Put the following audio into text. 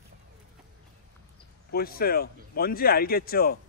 보셨어요? 뭔지 알겠죠?